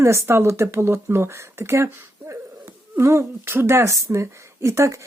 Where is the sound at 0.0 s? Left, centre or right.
Right.